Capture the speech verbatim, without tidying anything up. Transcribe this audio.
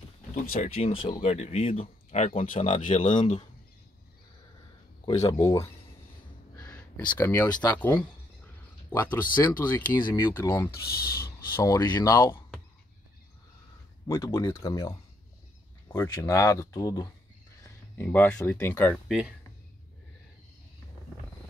Tudo certinho no seu lugar devido. Ar-condicionado gelando. Coisa boa. Esse caminhão está com quatrocentos e quinze mil quilômetros. Som original. Muito bonito o caminhão. Cortinado, tudo. Embaixo ali tem carpê.